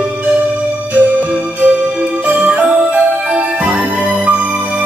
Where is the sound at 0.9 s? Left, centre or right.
Right.